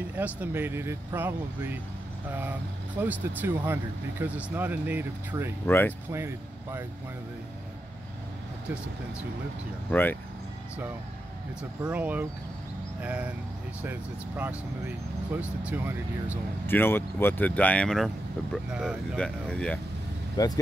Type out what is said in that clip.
Estimated it probably close to 200 because it's not a native tree. Right. It's planted by one of the participants who lived here. Right. So it's a burl oak, and he says it's approximately close to 200 years old. Do you know what the diameter? No, I don't know. Yeah. That's